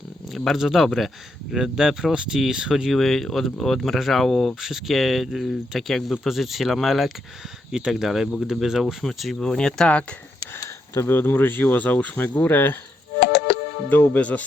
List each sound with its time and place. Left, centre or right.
0.3 s speech: centre
3.0 s speech: centre
11.0 s speech: left
13.9 s speech: left